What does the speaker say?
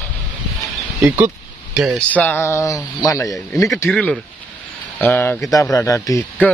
Ikut desa mana ya? Ini Kediri lur. Kita berada di